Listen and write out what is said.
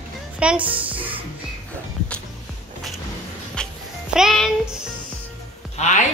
Friends. Hi.